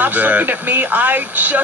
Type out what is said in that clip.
Looking at me. I just.